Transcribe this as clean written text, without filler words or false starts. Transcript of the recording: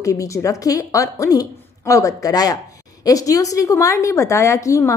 के बीच रखे और उन्हें अवगत कराया। एसडीओ श्री कुमार ने बताया कि।